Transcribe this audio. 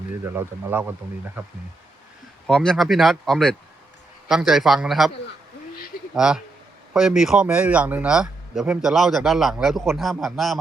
นี้เดี๋ยวเราจะมาเล่ากันตรงนี้นะครับนี่ พร้อมยังครับพี่นัทออมเล็ต ตั้งใจฟังนะครับ อ่ะพ่อเอ็มมีข้อแม้อยู่อย่างหนึ่งนะ เดี๋ยวพ่อเอ็มจะเล่าจากด้านหลังแล้วทุกคนห้ามหันหน้ามา